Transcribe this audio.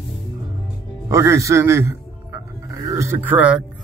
Okay, Cindy, here's the crack.